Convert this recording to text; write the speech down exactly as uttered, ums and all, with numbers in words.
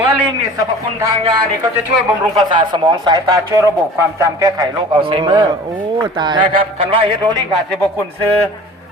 หัวลิงนี่สรรพคุณทางยานี่ก็จะช่วยบำรุงประสาทสมองสายตาช่วยระบบความจำแก้ไขโรคอัลไซเมอร์ โอ้ตาย นะครับคันว่าเฮ็ดโรลิงอาจจะบ่คุณซื้อ